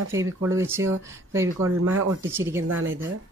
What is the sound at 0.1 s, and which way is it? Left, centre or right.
Speech, centre.